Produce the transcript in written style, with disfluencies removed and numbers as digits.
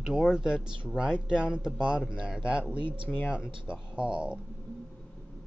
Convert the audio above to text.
Door that's right down at the bottom there, that leads me out into the hall.